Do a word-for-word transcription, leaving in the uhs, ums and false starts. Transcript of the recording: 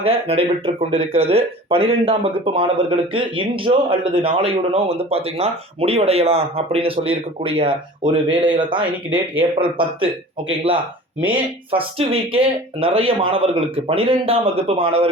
நடைபெற்று கொண்டிருக்கிறது. பனிரெண்டாம் வகுப்பு மாணவர்களுக்கு இன்றோ அல்லது நாளையுடனோ வந்து பார்த்தீங்கன்னா முடிவடையலாம் அப்படின்னு சொல்லி இருக்கக்கூடிய ஒரு வேலையில தான் இன்னைக்கு டேட் ஏப்ரல் பத்து, ஓகேங்களா? மே ஃபர்ஸ்ட் வீக்கே நிறைய மாணவர்களுக்கு, பனிரெண்டாம் வகுப்பு மாணவர்கள்.